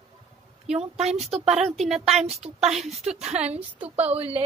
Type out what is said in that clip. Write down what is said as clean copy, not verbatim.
Yung times 2 parang tina-times 2 times 2 times 2 pa ulit.